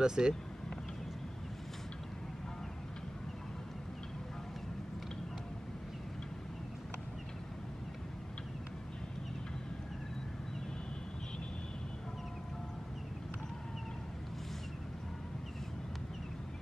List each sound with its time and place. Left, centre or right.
0.0 s speech: centre